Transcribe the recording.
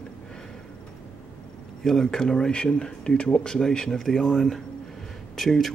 Yellow coloration due to oxidation of the iron 2 to